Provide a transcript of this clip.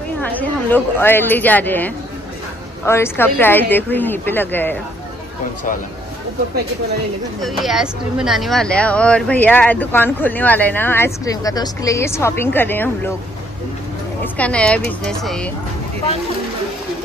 यहाँ से हम लोग ऑयल ले जा रहे हैं और इसका प्राइस देखो यहीं पे लगा है। कौन सा वाला? ऊपर पैकेट वाला ले लेगा। तो ये आइसक्रीम बनाने वाला है और भैया दुकान खोलने वाला है ना आइसक्रीम का, तो उसके लिए ये शॉपिंग कर रहे हैं हम लोग। इसका नया बिजनेस है ये।